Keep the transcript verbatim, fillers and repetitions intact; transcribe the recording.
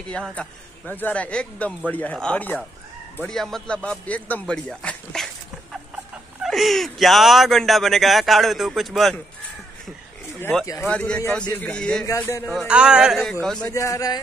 कि यहाँ का नजारा एकदम बढ़िया है, बढ़िया बढ़िया, मतलब आप एकदम बढ़िया। क्या गुंडा बनेगा काड़ो, तू कुछ बोल। और ये कौशिक है, मजा आ रहा है।